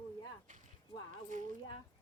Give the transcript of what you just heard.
या वाहूया.